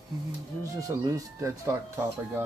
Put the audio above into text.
Here's just a loose deadstock top I got.